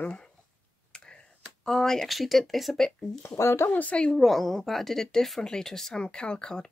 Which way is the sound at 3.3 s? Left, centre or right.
Left.